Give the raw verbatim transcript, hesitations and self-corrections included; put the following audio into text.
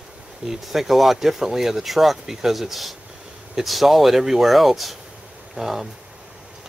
You'd think a lot differently of the truck because it's it's solid everywhere else. Um,